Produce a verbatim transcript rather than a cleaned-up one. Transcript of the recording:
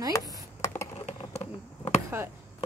Knife and cut.